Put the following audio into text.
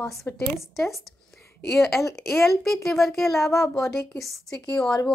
Phosphatase test. ये ALP liver के अलावा बॉडी किसी की और भी।